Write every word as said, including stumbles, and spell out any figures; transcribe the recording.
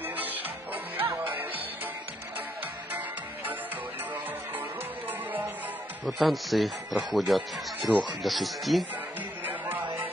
Но танцы проходят с трёх до шести.